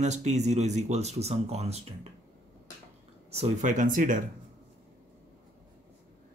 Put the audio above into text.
T0 is equals to some constant. So if I consider